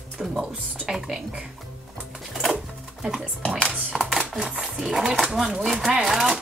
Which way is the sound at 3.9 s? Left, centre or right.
Centre.